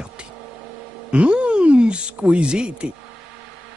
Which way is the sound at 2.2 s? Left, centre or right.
Right.